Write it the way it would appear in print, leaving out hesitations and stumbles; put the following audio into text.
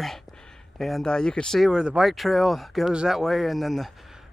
And you can see where the bike trail goes that way, and then the